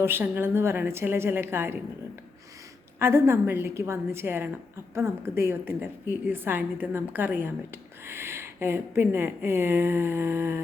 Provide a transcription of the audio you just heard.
സന്തോഷങ്ങളെന്ന് പറയുന്ന ചില ചില കാര്യങ്ങളുണ്ട്. അത് നമ്മളിലേക്ക് വന്നു ചേരണം. അപ്പം നമുക്ക് ദൈവത്തിന്റെ സാന്നിധ്യം നമുക്കറിയാൻ പറ്റും. പിന്നെ.